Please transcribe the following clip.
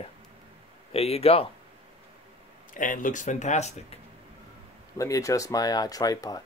There you go. And looks fantastic. Let me adjust my tripod.